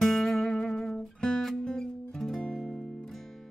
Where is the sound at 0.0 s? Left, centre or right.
Centre.